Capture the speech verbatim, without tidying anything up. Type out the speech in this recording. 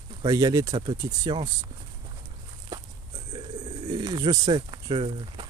Va y aller de sa petite science. Je sais, je,